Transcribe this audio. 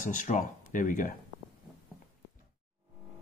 And strong. There we go.